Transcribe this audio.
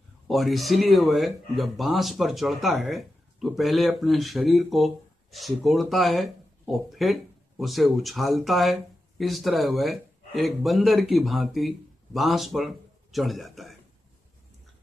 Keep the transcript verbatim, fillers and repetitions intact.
और इसीलिए वह जब बांस पर चढ़ता है तो पहले अपने शरीर को सिकोड़ता है और फिर उसे उछालता है। इस तरह वह एक बंदर की भांति बांस पर चढ़ जाता है।